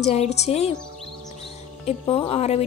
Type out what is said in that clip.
ஆயிடுச்சு. இப்போது ஆற.